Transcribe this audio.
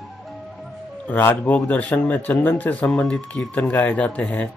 राजभोग दर्शन में चंदन से संबंधित कीर्तन गाए जाते हैं।